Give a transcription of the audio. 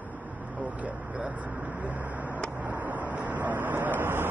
Ok, grazie mille.